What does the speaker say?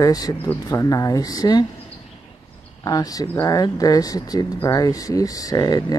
10 до 12, а сега е 10:27.